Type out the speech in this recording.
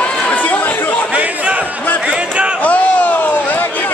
Let's see a left hook. Hands up! Hands up! Oh, there you